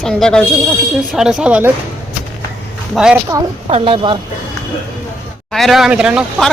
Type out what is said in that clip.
संध्याकाळचे बघा किती, 6:30 झालेत. बाहेर काळ पडलाय फार. बाहेर बघा मित्रांनो, फार.